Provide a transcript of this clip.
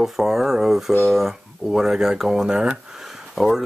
Far of what I got going there. I ordered